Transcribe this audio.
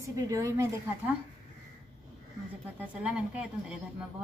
इसी वीडियो ही में देखा था, मुझे पता चला। मैंने कहा ये तो मेरे घर में बहुत।